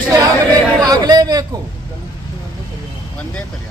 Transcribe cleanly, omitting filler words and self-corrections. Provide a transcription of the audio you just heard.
ಆಗಲೇಬೇಕು. ಒಂದೇ.